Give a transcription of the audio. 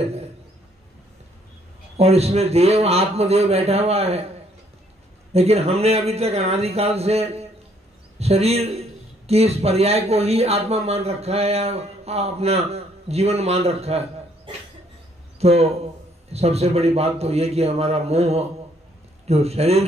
है और इसमें देव आत्मदेव बैठा हुआ है, लेकिन हमने अभी तक अनादिकाल से शरीर की इस पर्याय को ही आत्मा मान रखा है या अपना जीवन मान रखा है। तो सबसे बड़ी बात तो ये कि हमारा मोह जो शरीर।